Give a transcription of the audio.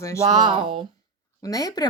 Зайшло. Вау! У неї прям.